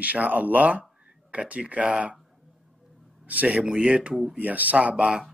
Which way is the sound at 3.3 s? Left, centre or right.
Right.